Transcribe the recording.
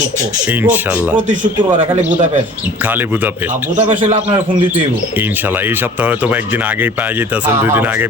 ইনশাল্লাহ। প্রতি শুক্রবার খালি বুদাপেস্ট। খালি বুদাপেস্ট। আর বুদাপেস্ট হলে আপনার ফোন দিতে হইব। ইনশাল্লাহ। এই সপ্তাহে হয়তো বা একদিন আগেই পাওয়া যেতেছেন, 2 দিন আগে।